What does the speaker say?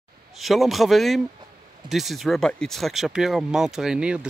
Shalom Chaverim, this is Rabbi Yitzchak Shapira, Mount Rainier, the